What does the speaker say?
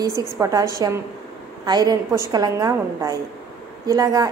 B6, potassium, iron పుష్కలంగా ఉంటాయి. ఇలాగా.